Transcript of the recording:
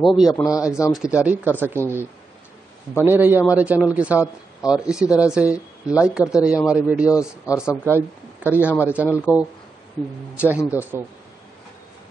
वो भी अपना एग्ज़ाम्स की तैयारी कर सकेंगे। बने रहिए हमारे चैनल के साथ और इसी तरह से लाइक करते रहिए हमारे वीडियोस और सब्सक्राइब करिए हमारे चैनल को। जय हिंद दोस्तों।